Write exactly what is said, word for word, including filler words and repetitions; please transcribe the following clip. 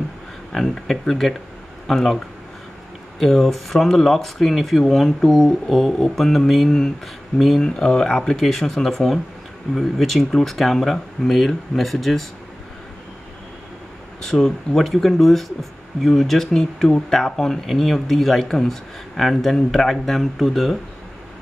And it will get unlocked. Uh, from the lock screen, if you want to uh, open the main, main uh, applications on the phone, which includes camera, mail, messages. So what you can do is you just need to tap on any of these icons and then drag them to the